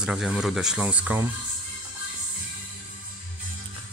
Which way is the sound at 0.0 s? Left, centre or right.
Centre.